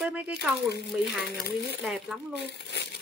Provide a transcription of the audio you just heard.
Với mấy cái con quần mì hàng nhà Nguyên nó đẹp lắm luôn.